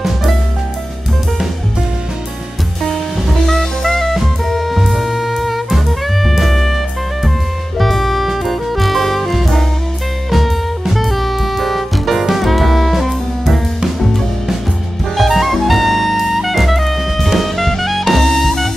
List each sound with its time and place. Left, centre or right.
2.8 s music: centre
7.8 s music: centre
15.1 s jazz: centre
18.1 s music: centre